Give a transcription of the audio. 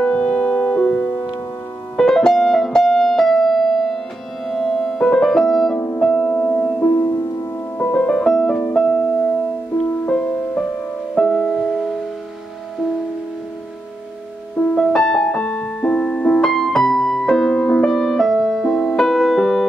(no speech)